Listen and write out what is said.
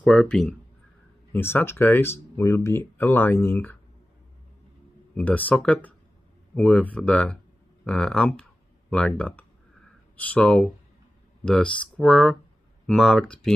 Square pin. In such case, we'll be aligning the socket with the amp like that. So the square marked pin.